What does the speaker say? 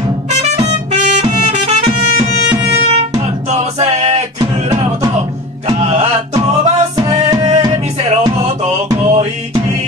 かっ飛ばせ倉本、かっ飛ばせ見せろ男意気。